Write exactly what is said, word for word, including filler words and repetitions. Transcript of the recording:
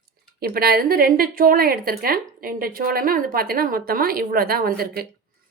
இப்போ நான் வந்து ரெண்டு சோளம் எடுத்திருக்கேன். ரெண்டு சோளமே வந்து பார்த்தீங்கன்னா மொத்தமாக இவ்வளோ தான் வந்திருக்கு.